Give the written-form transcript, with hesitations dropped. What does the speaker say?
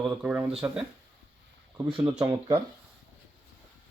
যোগাযোগ করবেন আমাদের সাথে। খুবই সুন্দর চমৎকার।